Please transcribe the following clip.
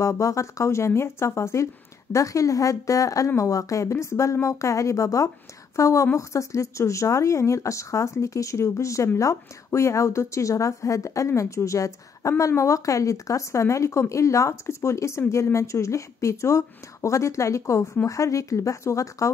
بابا، غتلقاو جميع التفاصيل داخل هاد المواقع. بالنسبة للموقع علي بابا فهو مختص للتجار، يعني الأشخاص اللي كيشريو بالجملة ويعاودوا التجارة في هاد المنتوجات. اما المواقع اللي ذكرت فما عليكم الا تكتبوا الاسم ديال المنتوج اللي حبيتوه وغادي يطلع لكم في محرك البحث وغتلقاو.